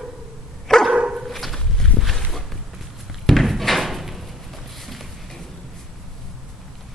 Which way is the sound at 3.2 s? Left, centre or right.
Centre.